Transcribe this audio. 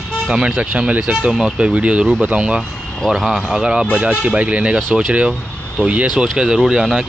Comment section में लिख सकते हो, मैं उस पर वीडियो ज़रूर बताऊंगा। और हाँ, अगर आप बजाज की बाइक लेने का सोच रहे हो तो ये सोच कर ज़रूर जाना।